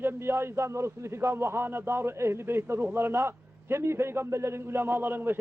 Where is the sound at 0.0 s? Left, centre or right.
Right.